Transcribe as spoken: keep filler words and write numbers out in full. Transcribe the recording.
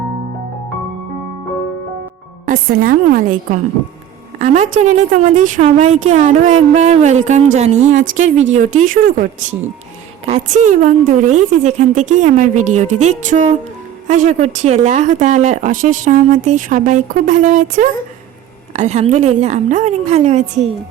আসসালামু আলাইকুম। আমার চ্যানেলে তোমাদের সবাইকে আরও একবার welcome জানিয়ে আজকের ভিডিওটি শুরু করছি। কাছে এবং দূরেই যে যেখান থেকেই আমার ভিডিওটি দেখছো, আশা করছি আল্লাহ তাআলার অশেষ রহমতে সবাই খুব ভালো আছো। আলহামদুলিল্লাহ, আমরা অনেক ভালো আছি।